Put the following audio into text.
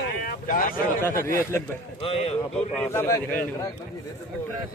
400.